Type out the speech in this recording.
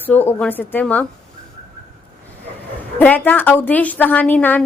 169માં રહેતા અવધેશ સહાની.